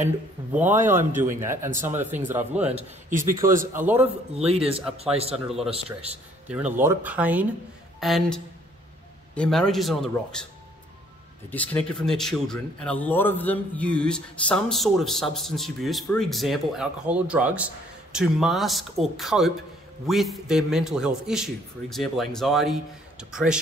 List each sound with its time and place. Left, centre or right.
0.5 s a man's voice: centre
3.1 s a man's voice: right
3.7 s a man's voice: centre
4.0 s speech: right
5.3 s speech: centre
5.7 s speech: right
6.4 s speech: centre
11.5 s speech: centre